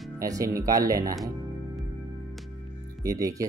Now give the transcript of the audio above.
ऐसे निकाल लेना है। ये देखिए।